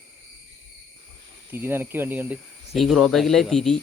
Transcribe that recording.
തിരി നനയ്ക്ക് വേണ്ടി കണ്ട് ഈ ഗ്രോ ബാഗിലെ തിരി.